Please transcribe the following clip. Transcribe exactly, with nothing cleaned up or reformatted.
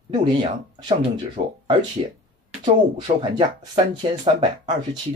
六连阳，上证指数，而且周五收盘价三千三百二十七。